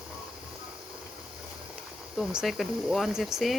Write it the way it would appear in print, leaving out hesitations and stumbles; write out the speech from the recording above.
ต้มใส่กระดูกอ่อนแซ่